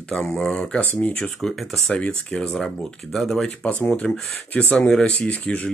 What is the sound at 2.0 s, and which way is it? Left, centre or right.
Speech, centre.